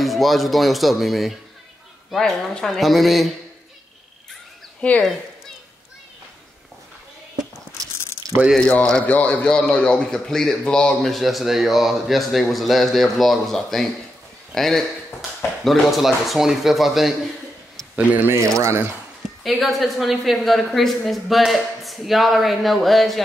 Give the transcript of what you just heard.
Why is you throwing your stuff, Mimi? Right, I'm trying to. Huh, Mimi? Here. But yeah, y'all, if y'all know, y'all, we completed Vlogmas yesterday, y'all. Yesterday was the last day of Vlogmas, I think. Ain't it? Don't it go to like the 25th, I think? Let me ain't running. It go to the 25th, go to Christmas, but y'all already know us.